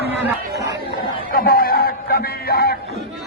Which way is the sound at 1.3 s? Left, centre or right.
Left.